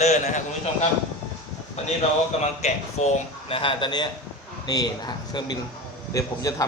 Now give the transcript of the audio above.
อร์นะฮะคุณผู้ชมครับ ตอนนี้เราก็กำลังแกะโฟมนะฮะตอนนี้ นี่นะฮะเครื่องบินเดี๋ยวผมจะทำ